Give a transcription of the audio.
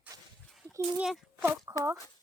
Taki nie spoko.